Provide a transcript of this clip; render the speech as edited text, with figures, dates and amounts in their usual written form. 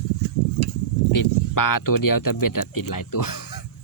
ติดปลาตัวเดียวแต่เบ็ดอะติดหลายตัว